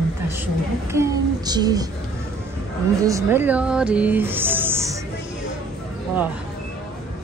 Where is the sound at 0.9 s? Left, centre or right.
Centre.